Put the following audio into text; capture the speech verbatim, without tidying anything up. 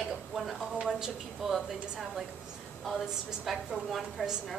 Like when a whole bunch of people, they just have like all this respect for one person or.